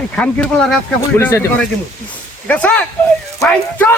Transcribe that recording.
খানকির বলার আজকে পুলিশে ধরে দিমু, ঠিক আছে?